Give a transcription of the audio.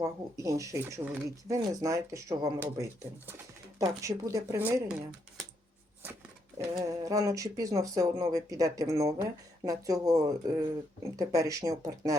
Увагу інший чоловік. Ви не знаєте, що вам робити. Так, чи буде примирення? Рано чи пізно все одно ви підете в нове на цього теперішнього партнера.